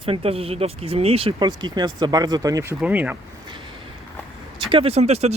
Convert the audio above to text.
Cmentarzy żydowskich z mniejszych polskich miast za bardzo to nie przypomina. Ciekawe są też te